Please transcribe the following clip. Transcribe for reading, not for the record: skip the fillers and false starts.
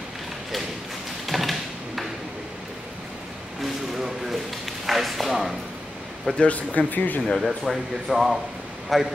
Take it. He's a little bit high-strung. But there's some confusion there. That's why he gets all hyper.